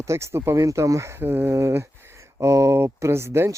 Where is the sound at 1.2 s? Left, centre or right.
Right.